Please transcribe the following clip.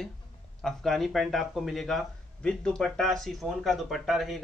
अफगानी pant आपको मिलेगा with dupatta, chiffon का दुपट्टा रहेगा।